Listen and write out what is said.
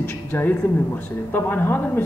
جايت لي من المرسلين. طبعا هذا ال message.